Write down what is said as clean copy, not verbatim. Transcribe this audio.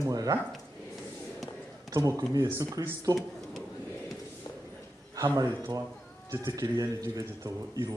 Mwega tũmũkumie Yesu Kristo. Ha marĩtwa njĩtĩkĩria nĩ njuge njĩtagwo Irũ.